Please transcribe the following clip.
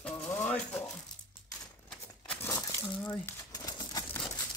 آی با. آی.